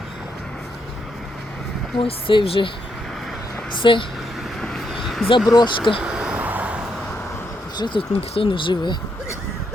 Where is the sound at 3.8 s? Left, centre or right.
Left.